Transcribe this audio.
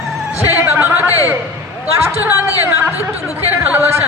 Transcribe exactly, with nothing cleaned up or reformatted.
সেই বাবা মাকে কষ্ট না দিয়ে মাত্র একটু মুখের ভালোবাসা।